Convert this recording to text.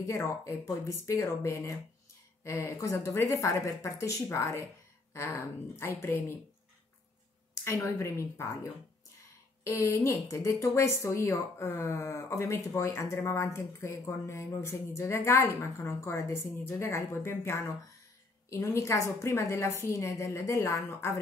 Pubblicherò e poi vi spiegherò bene cosa dovrete fare per partecipare ai premi, ai nuovi premi in palio. E niente, detto questo, io ovviamente poi andremo avanti anche con i nuovi segni zodiacali, mancano ancora dei segni zodiacali, poi pian piano, in ogni caso prima della fine dell'anno.